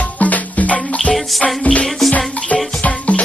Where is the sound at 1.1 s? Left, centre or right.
Centre.